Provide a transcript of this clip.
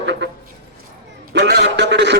म्हणलं आमच्याकडे.